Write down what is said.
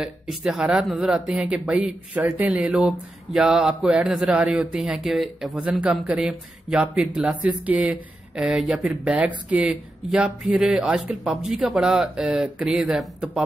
इश्तिहारात नज़र आते हैं कि भाई शर्टें ले लो, या आपको ऐड नज़र आ रहे होते हैं कि वज़न कम करें, या फिर ग्लासेस के, या फिर बैग्स के, या फिर आजकल पबजी का बड़ा क्रेज़ है, तो।